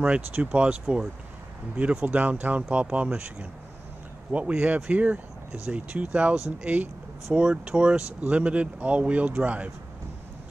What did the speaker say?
Wright's Two Paws Ford in beautiful downtown Paw Paw, Michigan. What we have here is a 2008 Ford Taurus Limited all-wheel drive.